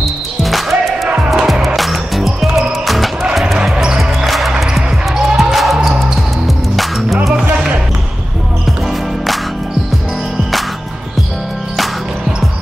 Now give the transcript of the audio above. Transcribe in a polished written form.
Brawo, Grzesiek!